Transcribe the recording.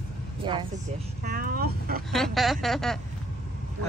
Yes. That's a dish towel.